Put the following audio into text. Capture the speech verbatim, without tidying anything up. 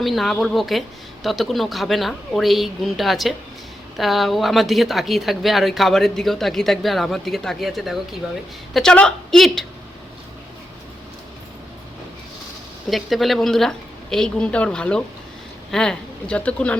আমি না বলবো ওকে ততক্ষণ ও খাবে না, ওর এই গুণটা আছে। তা ও আমার দিকে তাকিয়ে থাকবে আর ওই খাবারের দিকেও তাকিয়ে থাকবে আর আমার দিকে তাকিয়ে আছে, দেখো কীভাবে। তা চলো ইট। দেখতে পেলে বন্ধুরা, এই গুণটা ওর ভালো। হ্যাঁ, যতক্ষণ আমি।